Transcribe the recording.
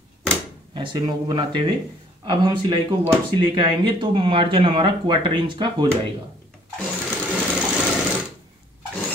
ऐसे नोक बनाते हुए। अब हम सिलाई को वापसी लेकर आएंगे तो मार्जिन हमारा 1/4 इंच का हो जाएगा।